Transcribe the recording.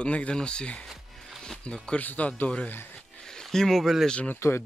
Негде носи до крстот, добро е. Има обележено, тоа е.